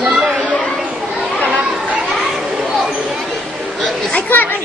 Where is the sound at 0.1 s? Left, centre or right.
Right.